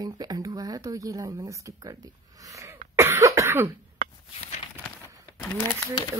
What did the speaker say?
पे एंड हुआ है, तो ये लाइन मैंने स्किप कर दी। नेक्स्ट।